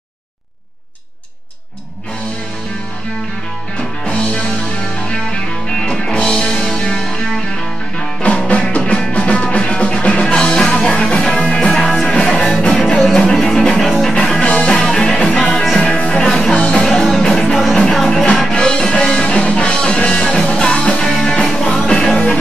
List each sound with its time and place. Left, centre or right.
4.0 s music: left
8.2 s music: left; by 14.1 s centre
14.1 s music: centre
14.7 s music: centre
16.2 s music: centre
16.5 s music: left
16.8 s music: centre
18.5 s music: centre